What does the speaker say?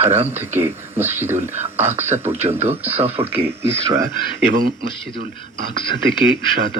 হারাম থেকে মসজিদুল আকসা পর্যন্ত সফরকে ইসরা এবং মসজিদুল আকসা থেকে সাত।